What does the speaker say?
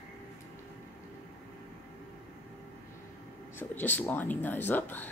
So we're just lining those up.